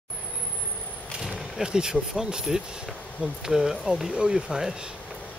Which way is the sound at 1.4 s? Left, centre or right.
Centre.